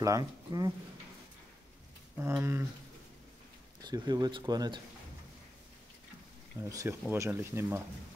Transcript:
Flanken. Sehe ich aber jetzt gar nicht. Das sieht man wahrscheinlich nicht mehr.